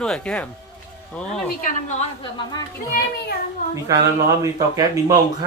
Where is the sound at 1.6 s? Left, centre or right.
Left.